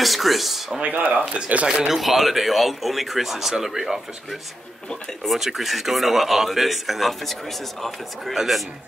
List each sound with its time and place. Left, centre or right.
0.0 s a sound: centre
1.3 s speech: right
1.7 s speech: centre
2.0 s a man's voice: centre